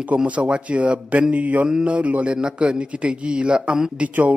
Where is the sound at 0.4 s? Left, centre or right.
Right.